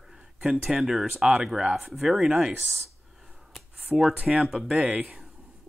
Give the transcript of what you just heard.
Contenders autograph. Very nice for Tampa Bay.